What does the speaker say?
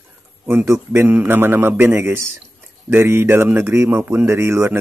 Untuk band, nama-nama band ya guys, dari dalam negeri maupun dari luar negeri.